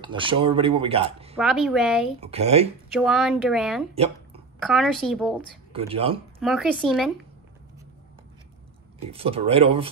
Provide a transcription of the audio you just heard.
Now show everybody what we got. Robbie Ray. Okay. Jhoan Duran. Yep. Connor Seabold. Good job. Marcus Semien. You can flip it right over.